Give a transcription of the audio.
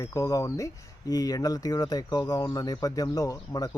ఎక్కువగా ఉంది. ఈ ఎండల తీవ్రత ఎక్కువగా ఉన్న నేపథ్యంలో మనకు.